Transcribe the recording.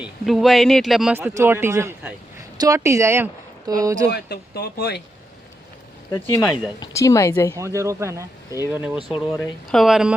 લુવાય નહીં એટલે મસ્ત ચોટી જાય, ચોટી જાય એમ. તો જો. તોપ હોય તો ચીમાઈ જાય. ચીમાઈ જાય. હોજે રોપે ને તો એવો ને એવો છોડવો રહે. સવારમાં.